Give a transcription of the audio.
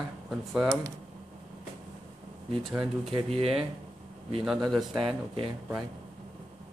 Confirm. Return to KPA. We not understand. Okay, right.